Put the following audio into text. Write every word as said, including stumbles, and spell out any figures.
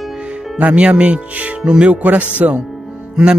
Na minha mente, no meu coração, na